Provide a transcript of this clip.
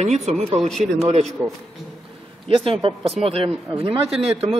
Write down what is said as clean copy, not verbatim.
Границу, мы получили 0 очков. Если мы посмотрим внимательнее, то мы